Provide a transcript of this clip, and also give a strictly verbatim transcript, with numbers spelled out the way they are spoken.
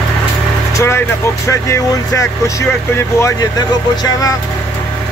Wczoraj na poprzedniej łące, jak kosiłem, to nie było ani jednego bociana.